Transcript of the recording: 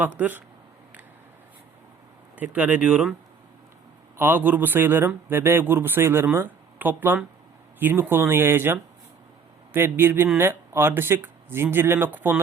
Tekrar ediyorum. A grubu sayılarım ve B grubu sayılarımı toplam 20 kolona yayacağım ve birbirine ardışık zincirleme kuponlar.